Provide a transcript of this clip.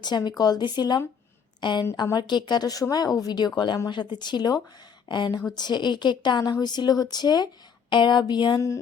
আমি কল দিছিলাম অ্যান্ড আমার কেক কাটার সময় ও ভিডিও কলে আমার সাথে ছিল। অ্যান্ড হচ্ছে এই কেকটা আনা হয়েছিল হচ্ছে অ্যারাবিয়ান।